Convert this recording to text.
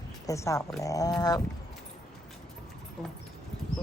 แต่เช้าแล้ว